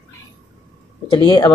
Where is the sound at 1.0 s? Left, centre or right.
Centre.